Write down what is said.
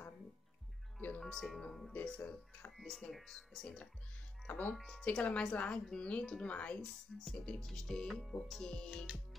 Sabe? Eu não sei o nome desse negócio, dessa entrada, tá bom? Sei que ela é mais larguinha e tudo mais. Sempre quis ter, porque...